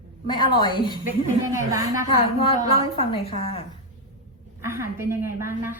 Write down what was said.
ไม่อร่อย เป็นยังไงบ้างนะคะ ค่ะคุณพ่อเล่าให้ฟังหน่อยค่ะ อาหารเป็นยังไงบ้างนะคะ